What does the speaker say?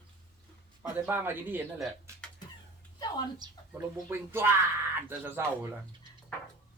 ป้าแต่บ้านก็อย่างที่เห็นนั่นแหละ จอน มาลงบุงปิงจ้วานแต่เศร้าๆเลย